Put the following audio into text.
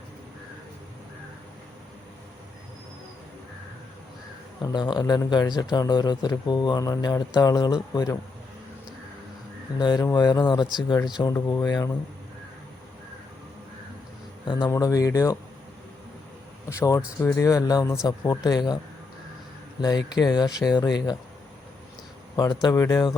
കണ്ടോ, എല്ലാവരും കഴിച്ചിട്ടാണ് ഓരോരുത്തർ പോവുകയാണ്. ഇനി അടുത്ത ആളുകൾ വരും. എല്ലാവരും വയറ് നിറച്ച് കഴിച്ചുകൊണ്ട് പോവുകയാണ്. നമ്മുടെ video, shorts video എല്ലാം ഒന്ന് സപ്പോർട്ട് ചെയ്യുക, ലൈക്ക് ചെയ്യുക, ഷെയർ ചെയ്യുക. അപ്പോൾ അടുത്ത വീഡിയോ.